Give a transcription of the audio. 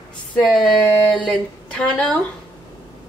Celentano.